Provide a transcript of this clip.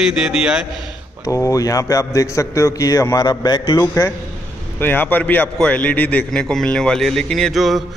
ही दे दिया है। तो यहाँ पे आप देख सकते हो कि ये हमारा बैक लुक है। तो यहाँ पर भी आपको एलईडी देखने को मिलने वाली है, लेकिन ये जो